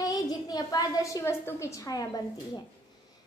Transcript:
नहीं जितनी अपारदर्शी वस्तु की छाया बनती है।